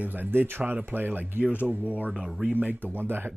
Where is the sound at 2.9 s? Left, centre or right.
Right.